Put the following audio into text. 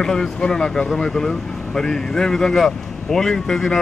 ఎట్లా తీసుకోవాలో నాకు అర్థమవుతలేదు. మరి ఇదే విధంగా పోలింగ్ తేదీ.